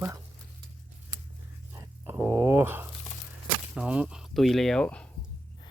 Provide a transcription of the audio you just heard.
โอ้ น้องตุยแล้ว